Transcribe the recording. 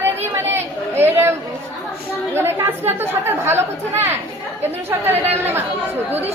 মানে এটা মানে কাজটা তো সরকার ভালো করছে না, কেন্দ্রীয় সরকার এটা মানে যদি।